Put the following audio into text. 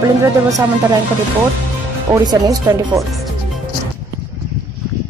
କପିଳେନ୍ଦ୍ର ଦେବ ସାମନ୍ତରାୟଙ୍କ report, Odisha news 24।